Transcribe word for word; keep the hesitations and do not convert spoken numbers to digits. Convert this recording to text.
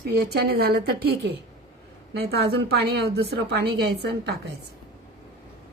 याच्याने झालं तर ठीक आहे, नाही तर अजून पाणी, दुसरं पाणी घ्यायचं आणि टाकायचं.